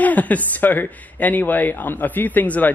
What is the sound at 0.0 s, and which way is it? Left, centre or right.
Speech, centre.